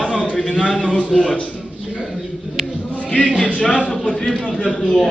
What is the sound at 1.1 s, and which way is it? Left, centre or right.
Speech, centre.